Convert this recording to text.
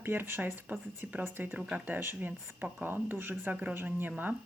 Pierwsza jest w pozycji prostej, druga też, więc spoko, dużych zagrożeń nie ma.